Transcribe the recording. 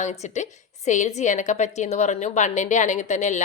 വാങ്ങിച്ചിട്ട് സെയിൽ ചെയ്യാനൊക്കെ പറ്റിയെന്ന് പറഞ്ഞു. ബണ്ണിന്റെ ആണെങ്കിൽ തന്നെ എല്ലാ